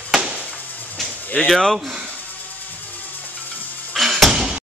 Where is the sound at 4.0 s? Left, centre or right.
Centre.